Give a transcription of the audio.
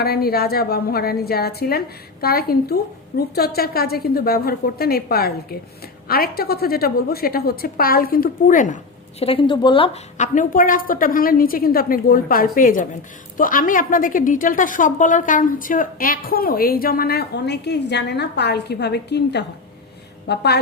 মহারানী, রাজা বা মহারানী যারা ছিলেন তারা কিন্তু রূপচর্চার কাজে কিন্তু ব্যবহার করতেন এই পার্লকে। আরেকটা কথা যেটা বলবো সেটা হচ্ছে পার্ল কিন্তু পুড়ে না, সেটা কিন্তু বললাম। আপনি উপরের আস্তরটা ভাঙলে নিচে কিন্তু আপনি গোল্ড পার্ল পেয়ে যাবেন। তো আমি আপনাদেরকে ডিটেলটা সব বলার কারণ হচ্ছে এখনও এই জমানায় অনেকেই জানে না পার্ল কিভাবে কিনতে হয় বা পার্ল।